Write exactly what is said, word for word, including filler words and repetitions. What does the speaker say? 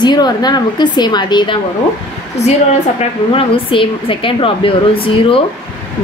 Zero இருந்தால் நமக்கு same அதே தான் வரும். ஜீரோவில் சப்ராக்ட் பண்ணும்போது நமக்கு same second row அப்படியே வரும். ஜீரோ.